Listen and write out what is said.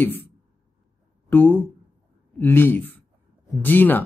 To live, Jeena.